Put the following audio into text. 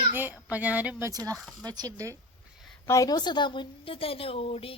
അപ്പം ഞാനും ഉമ്മച്ചിതാ, ഉമ്മച്ചിണ്ട്. പൈനൂസ് ഇതാ മുന്നേ തന്നെ ഓടി.